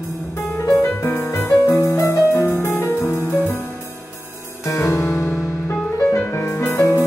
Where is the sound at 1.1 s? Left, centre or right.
Left.